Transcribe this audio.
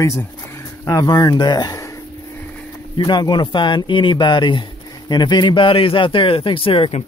Reason. I've earned that. You're not going to find anybody, and if anybody is out there that thinks they're a